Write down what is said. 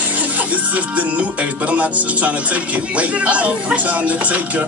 This is the new age, but I'm not just trying to take it. Wait, I'm trying to take your.